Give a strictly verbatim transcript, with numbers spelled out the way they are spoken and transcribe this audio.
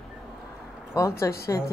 Olacak şey değil.